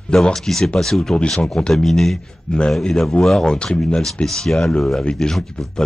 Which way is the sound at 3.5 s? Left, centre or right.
Centre.